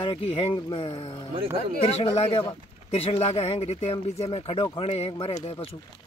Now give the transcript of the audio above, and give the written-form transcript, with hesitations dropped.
की हैंग कृष्ण लागे, कृष्ण लागे हैंग रीते हम बीचे में खड़ो खाने हैंग मरे दे पशु।